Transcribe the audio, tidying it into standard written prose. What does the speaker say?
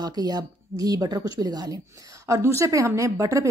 के या घी बटर कुछ भी लगा लें। और दूसरे पे हमने बटर।